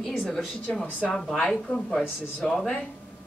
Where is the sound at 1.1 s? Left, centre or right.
Centre.